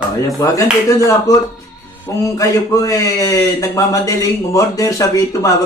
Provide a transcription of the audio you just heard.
Ayan po, hanggang dito na lang po. Kung kayo po eh nagmamadaling umorder, sabi tumawag.